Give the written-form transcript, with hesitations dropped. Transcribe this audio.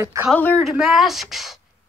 Colored masks.